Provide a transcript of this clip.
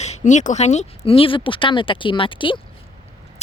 Nie, kochani, nie wypuszczamy takiej matki.